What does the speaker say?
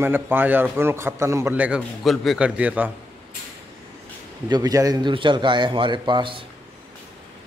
मैंने 5000 रुपये खाता नंबर लेकर गूगल पे कर दिया था, जो बेचारे इतनी दूर चल कर आए हमारे पास।